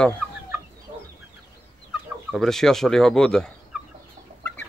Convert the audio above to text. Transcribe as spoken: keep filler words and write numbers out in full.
Lo precioso el hijo de puta.